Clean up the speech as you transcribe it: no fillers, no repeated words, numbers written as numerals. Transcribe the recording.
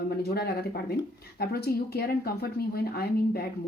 মানে জোড়া লাগাতে পারবেন। তারপর হচ্ছে you care and comfort me when I am in bad.